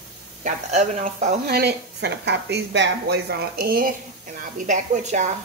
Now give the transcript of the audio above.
Got the oven on 400. Finna pop these bad boys on in, and I'll be back with y'all.